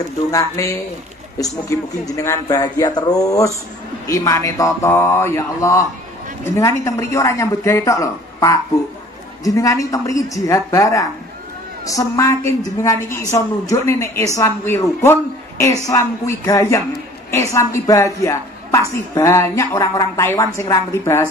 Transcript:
Ndongakne wis mugi-mugi jenengan bahagia terus, imane toto ya Allah. Jenengan iki teng mriki ora nyambut gawe tok lho, Pak, Bu. Jenengan iki teng mriki jihad barang. Semakin jenengan iki iso nunjukne nek Islam kuwi rukun, Islam kuwi gayeng, Islam kuwi bahagia, pasti banyak orang-orang Taiwan sing ora ngerti bahasa.